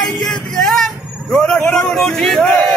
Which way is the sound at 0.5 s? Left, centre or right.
Centre.